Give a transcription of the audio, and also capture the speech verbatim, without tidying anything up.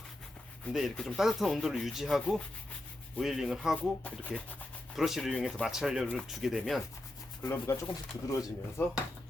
근데 이렇게 좀 따뜻한 온도를 유지하고 oiling을 하고 이렇게 브러쉬를 이용해서 마찰열을 주게 되면 글러브가 조금씩 부드러워지면서.